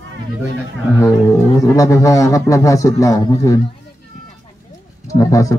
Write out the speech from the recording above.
ยินดีด้วยนะครับ โอ้โหรปภครับรปภสุดหล่อเมื่อคืนรปภสุด